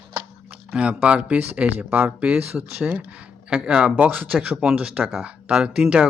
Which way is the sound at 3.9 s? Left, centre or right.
Right.